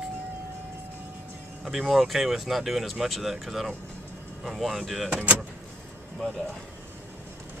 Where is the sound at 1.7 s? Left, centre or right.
Centre.